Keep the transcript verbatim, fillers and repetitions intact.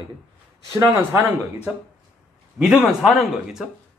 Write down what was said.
신앙은 사는 거예요. 그렇죠? 믿음은 사는 거예요. 그렇죠?